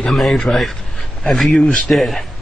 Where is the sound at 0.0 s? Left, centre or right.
Centre.